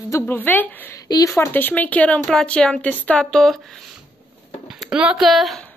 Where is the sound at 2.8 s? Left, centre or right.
Left.